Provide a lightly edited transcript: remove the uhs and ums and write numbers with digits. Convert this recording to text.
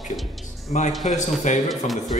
Opulence. My personal favourite from the three